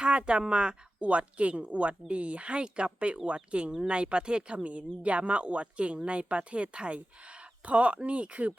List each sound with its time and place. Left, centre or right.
0.0 s speech: right
1.1 s speech: right
4.5 s speech: right